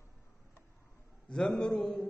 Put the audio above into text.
ዘምሩ።